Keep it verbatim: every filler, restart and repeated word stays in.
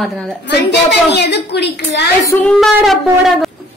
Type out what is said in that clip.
அதனால. மஞ்சள் தண்ணி எது குடிக்கலாம்? ஏய், சும்மாடா போடா.